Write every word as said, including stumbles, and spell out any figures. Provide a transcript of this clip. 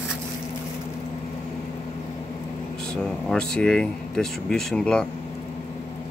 So R C A distribution block.